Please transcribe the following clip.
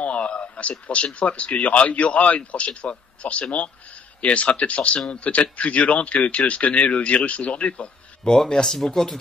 À cette prochaine fois, parce qu'il y aura une prochaine fois, forcément, et elle sera peut-être forcément peut-être plus violente que ce que n'est le virus aujourd'hui, quoi. Bon, merci beaucoup en tout.